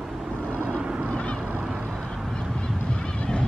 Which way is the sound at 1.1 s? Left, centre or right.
Left.